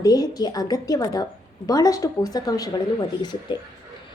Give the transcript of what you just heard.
ದೇಹಕ್ಕೆ ಅಗತ್ಯವಾದ ಬಹಳಷ್ಟು ಪೋಷಕಾಂಶಗಳನ್ನು ಒದಗಿಸುತ್ತೆ.